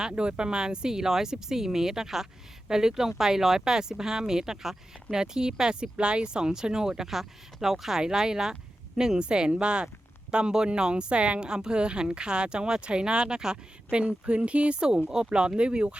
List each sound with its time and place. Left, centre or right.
0.2 s speech: right
14.8 s speech: centre